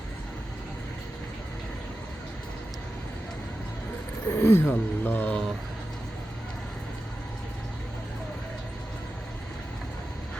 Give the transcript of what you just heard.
আল্লাহ।